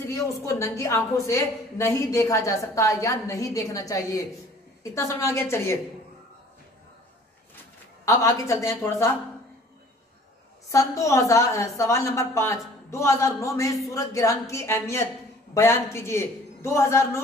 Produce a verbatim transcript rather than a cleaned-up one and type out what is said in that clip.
इसलिए उसको नंगी आंखों से नहीं देखा जा सकता या नहीं देखना चाहिए। इतना समझ में आ गया। चलिए अब आगे चलते हैं थोड़ा सा। सन दो हजार, सवाल नंबर पांच, दो हजार नौ में सूरज ग्रहण की अहमियत बयान कीजिए। दो हजार नौ।